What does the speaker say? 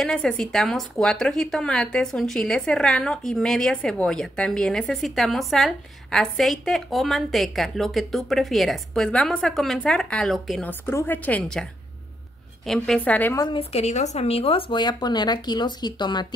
Necesitamos 4 jitomates, un chile serrano y media cebolla. También necesitamos sal, aceite o manteca, lo que tú prefieras. Pues vamos a comenzar a lo que nos cruje chencha. Empezaremos, mis queridos amigos. Voy a poner aquí los jitomatitos.